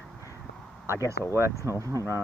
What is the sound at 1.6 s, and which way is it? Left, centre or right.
Speech, left.